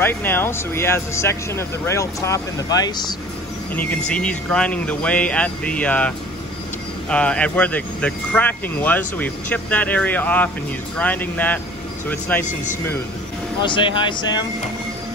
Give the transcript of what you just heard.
Right now, so he has a section of the rail top in the vise, and you can see he's grinding the way at where the cracking was. So we've chipped that area off and he's grinding that so it's nice and smooth. Want to say hi, Sam?